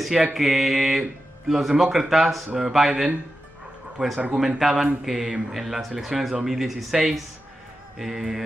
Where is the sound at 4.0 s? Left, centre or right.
Centre.